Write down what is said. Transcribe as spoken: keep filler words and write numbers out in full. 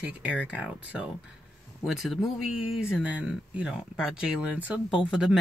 Take Eric out. So went to the movies and then, you know, brought Jalen. So both of the men.